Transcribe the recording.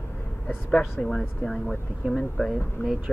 Especially when it's dealing with the human nature.